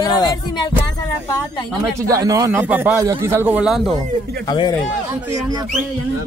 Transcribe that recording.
Quiero ver si me alcanza la pata. Y no me chinga. No, no, papá, yo aquí salgo volando. A ver, Es que ya no puedo, ya no.